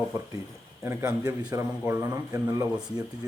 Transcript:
പ്രോപ്പർട്ടിയിൽ എനിക്ക് അന്ത്യവിശ്രമം കൊള്ളണം എന്നുള്ള വസിയത്ത്.